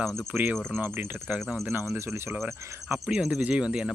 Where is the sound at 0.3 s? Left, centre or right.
Right.